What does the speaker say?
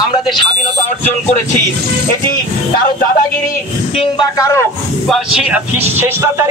আমরা যে স্বাধীনতা অর্জন করেছি, এটি কারো দাদাগিরি কিংবা কারো স্বেচ্ছাচারী।